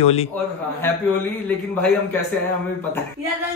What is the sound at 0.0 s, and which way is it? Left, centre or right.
Speech, left.